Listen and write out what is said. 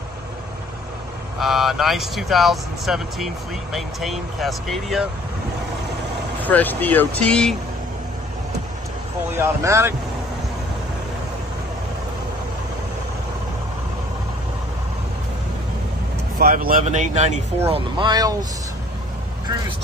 Nice 2017 fleet maintained Cascadia. Fresh DOT. Fully automatic. 511, 894 on the miles. Cruise.